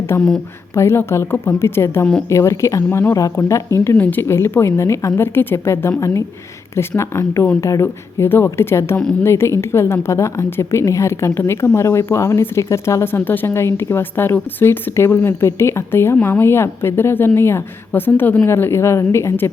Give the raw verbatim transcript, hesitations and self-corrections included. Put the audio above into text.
చేద్దాము, పైలోకాలకు పంపించేద్దాము, ఎవరికి అనుమానం రాకుండా ఇంటి నుంచి వెళ్ళిపోయిందని అందరికీ చెప్పేద్దాం అని కృష్ణ అంటూ ఉంటాడు. ఏదో ఒకటి చేద్దాం, ముందైతే ఇంటికి వెళ్దాం పదా అని చెప్పి నిహారిక అంటుంది. ఇక మరోవైపు అవని శ్రీకర్ చాలా సంతోషంగా ఇంటికి వస్తారు. స్వీట్స్ టేబుల్ మీద పెట్టి అత్తయ్య, మామయ్య, పెద్దరాజన్నయ్య, వసంత వదిన గారు ఇలా రండి అని చెప్పి.